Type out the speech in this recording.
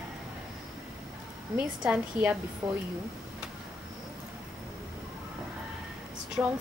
Me stand here before you, strong.